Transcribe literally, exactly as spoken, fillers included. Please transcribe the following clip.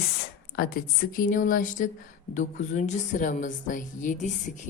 Adet sık iğne ulaştık. dokuzuncu sıramızda yedi sık.